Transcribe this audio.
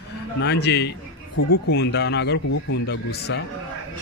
Nanjye kugukunda ntabwo ari ukugukunda gusa.